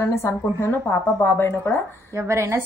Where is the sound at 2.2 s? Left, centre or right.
Right.